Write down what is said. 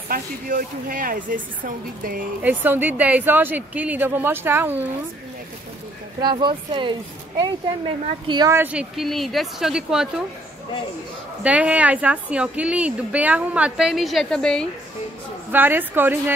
A partir de R$ 8, esses são de 10. Esses são de 10. Ó, gente, que lindo. Eu vou mostrar um pra vocês. Eita, é mesmo aqui. Olha, gente, que lindo. Esses são de quanto? 10. R$ 10, assim, ó. Que lindo. Bem arrumado. PMG também. PMG. Várias cores, né?